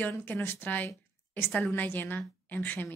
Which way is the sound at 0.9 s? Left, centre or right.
Left.